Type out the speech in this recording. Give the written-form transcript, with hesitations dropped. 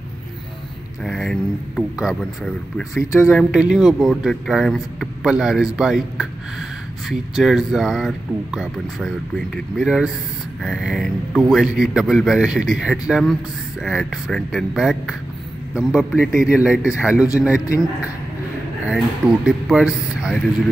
And two carbon fiber features I am telling you about the Triumph Triple RS bike. Features are two carbon fiber painted mirrors and two LED double barrel LED headlamps at front and back. Number plate area light is halogen, I think, and two dippers, high resolution.